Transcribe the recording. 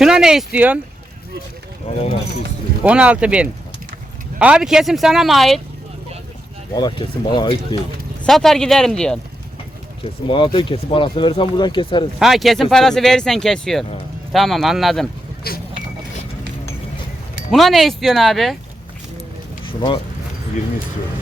Şuna ne istiyorsun? Valla 16 istiyorum. 16 bin. Abi kesim sana mı ait? Valla kesin bana ait değil. Satar giderim diyorsun. Kesin bana ait değil. Kesin parasını verirsen buradan keseriz. Ha, kesim parası verirsen kesiyorsun. Tamam, anladım. Buna ne istiyorsun abi? Şuna 20 istiyorum.